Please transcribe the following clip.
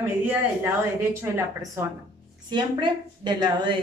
Medida del lado derecho de la persona, siempre del lado derecho.